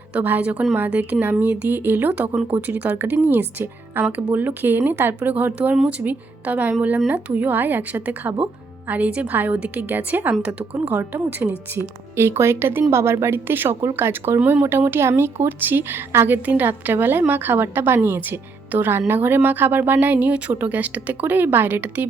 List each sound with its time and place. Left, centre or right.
0.1 s a woman's voice: right
5.7 s speech: centre
6.0 s a woman's voice: right